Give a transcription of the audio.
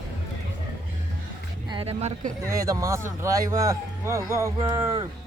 Arrow mark. The master driver.